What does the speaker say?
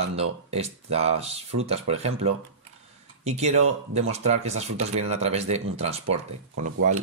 Estas frutas, por ejemplo, y quiero demostrar que estas frutas vienen a través de un transporte, con lo cual.